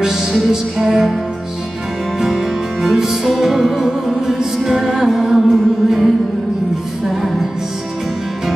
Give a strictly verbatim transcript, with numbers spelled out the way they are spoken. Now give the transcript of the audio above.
It is cast. The slowest now will ever be fast.